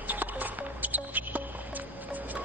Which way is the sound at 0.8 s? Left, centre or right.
Right.